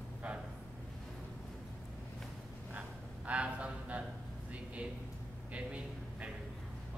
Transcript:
But I have some that Zeke gave me, maybe.